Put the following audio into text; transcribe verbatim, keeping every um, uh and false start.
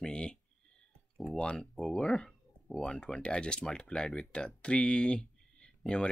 Me one over one twenty. I just multiplied with the three numerator.